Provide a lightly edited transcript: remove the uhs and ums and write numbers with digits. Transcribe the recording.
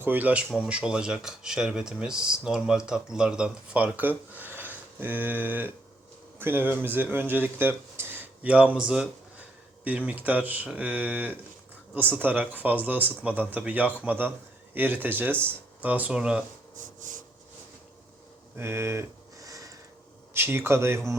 Koyulaşmamış olacak şerbetimiz. Normal tatlılardan farkı. Künefemizi öncelikle yağımızı bir miktar ısıtarak, fazla ısıtmadan tabi yakmadan eriteceğiz. Daha sonra çiğ kadayıfımızı